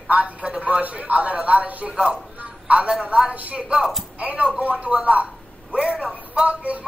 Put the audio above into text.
Auntie, cut the bullshit. I let a lot of shit go. I let a lot of shit go. Ain't no going through a lot. Where the fuck is my